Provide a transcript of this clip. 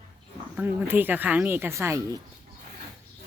บางทีก็ข้างนี้ก็ใส่อีก